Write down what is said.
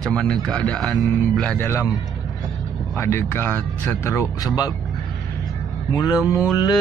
Macam mana keadaan belah dalam, adakah seteruk? Sebab mula-mula.